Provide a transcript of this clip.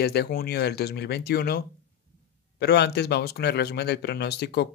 10 de junio del 2021. Pero antes vamos con el resumen del pronóstico.